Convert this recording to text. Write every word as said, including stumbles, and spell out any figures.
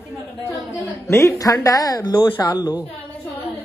नहीं ठंड है, लो शाल लो।